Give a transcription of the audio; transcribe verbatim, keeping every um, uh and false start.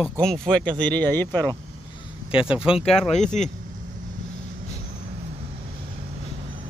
Cómo fue que se iría ahí, pero que se fue un carro ahí, sí.